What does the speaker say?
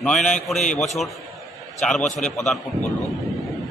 নয় নয় করে এবছর 4 বছরে পদার্পণ করলো।